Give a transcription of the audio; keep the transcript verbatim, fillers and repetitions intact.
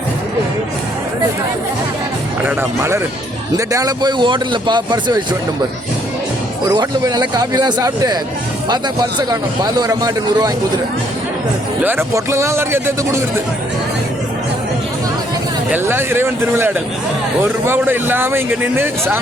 அடடா மலர், இந்த டைமில் போய் ஹோட்டலில் பா பர்ஸை வச்சுட்டு வந்துட்டோம் பாரு. ஒரு ஹோட்டலில் போய் நல்லா காஃபிலாம் சாப்பிட்டு பார்த்தா பர்ஸை காணும். பால் வர மாட்டேன்னு நூறு வாங்கி கொடுத்துரு. இல்லை வேற பொட்டலெல்லாம் எல்லாருக்கும் எடுத்து எடுத்து கொடுக்குறது. எல்லாம் இறைவன் திருவிளையாடல். ஒரு ரூபா கூட இல்லாமல் இங்கே நின்று சாமி.